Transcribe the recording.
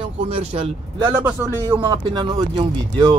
Yung commercial, lalabas uli yung mga pinanood yung video.